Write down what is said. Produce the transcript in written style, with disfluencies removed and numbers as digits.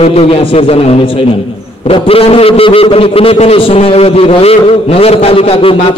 उद्योग यहाँ सिर्जना हुने छैनन् र पुरानो उद्योगहरू पनि कुनै पनि समयावधि रह्यो नगरपालिकाको।